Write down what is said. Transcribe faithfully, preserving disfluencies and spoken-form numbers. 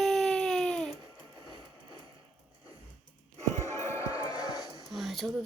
와, 저도.